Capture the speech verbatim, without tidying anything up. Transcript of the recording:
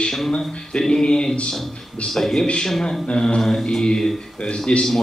Имеется, Достоевщина, и здесь